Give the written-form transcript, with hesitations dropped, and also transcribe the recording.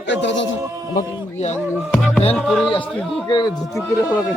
Pant পরে আসছি, ধুতি পরে।